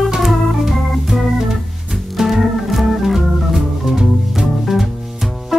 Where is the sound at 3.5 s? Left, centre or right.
Centre.